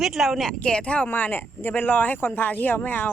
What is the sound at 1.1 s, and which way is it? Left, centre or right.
Speech, left.